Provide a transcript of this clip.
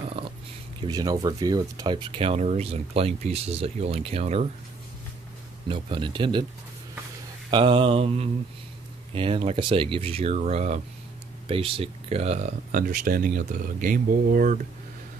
Gives you an overview of the types of counters and playing pieces that you'll encounter. No pun intended. And like I say, it gives you your basic understanding of the game board.